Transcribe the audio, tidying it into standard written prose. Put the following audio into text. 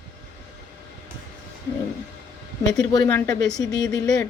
মেথির পরিমাণটা বেশি দিয়ে দিলে।